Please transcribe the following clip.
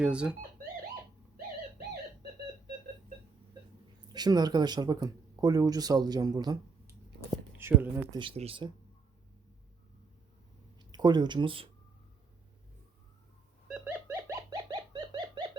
Cihazı. Şimdi arkadaşlar bakın, kolye ucu sallayacağım buradan. Şöyle netleştirirse. Kolye ucumuz.